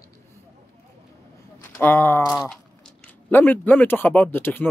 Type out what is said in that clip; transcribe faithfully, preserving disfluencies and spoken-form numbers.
Uh, let me let me talk about the technology.